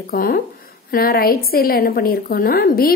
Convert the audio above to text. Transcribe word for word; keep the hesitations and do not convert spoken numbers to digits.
இருக்கோம். ஆனால் ரைட் சைடில் என்ன பண்ணியிருக்கோம்னா பி.